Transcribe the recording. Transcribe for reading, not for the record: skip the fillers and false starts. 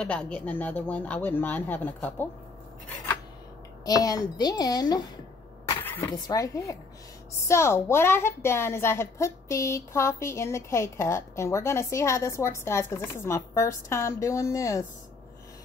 About getting another one. I wouldn't mind having a couple. And then this right here. So what I have done is I have put the coffee in the K-cup, and we're going to see how this works, guys, because this is my first time doing this.